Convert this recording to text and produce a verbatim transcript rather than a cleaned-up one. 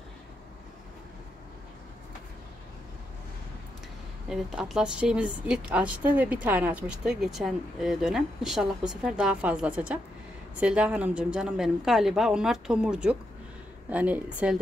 Evet, atlas çiçeğimiz ilk açtı ve bir tane açmıştı geçen dönem. İnşallah bu sefer daha fazla açacak. Selda Hanımcığım canım benim, galiba onlar tomurcuk. Yani Selda